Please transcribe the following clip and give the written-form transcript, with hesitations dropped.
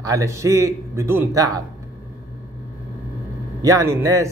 على الشيء بدون تعب. يعني الناس.